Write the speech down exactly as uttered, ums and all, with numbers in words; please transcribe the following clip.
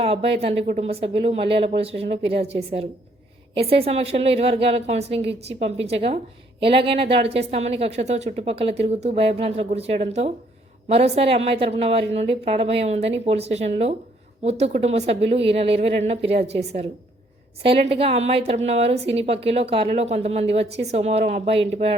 అబ్బాయి తండ్రి కుటుంబ సభ్యులు మల్యాల పోలీస్ స్టేషన్లో ఫిర్యాదు చేశారు. ఎస్ఐ సమక్షంలో ఇరు వర్గాల కౌన్సిలింగ్ ఇచ్చి పంపించగా, ఎలాగైనా దాడి చేస్తామని కక్షతో చుట్టుపక్కల తిరుగుతూ భయభ్రాంతులకు గురి చేయడంతో మరోసారి అమ్మాయి తరపున వారి నుండి ప్రాణభయం ఉందని పోలీస్ స్టేషన్లో ముత్తు కుటుంబ సభ్యులు ఈ నెల ఇరవై రెండున ఫిర్యాదు చేశారు. సైలెంట్గా అమ్మాయి తరపున వారు సినీ పక్కీలో కార్లలో కొంతమంది వచ్చి సోమవారం అబ్బాయి ఇంటిపై.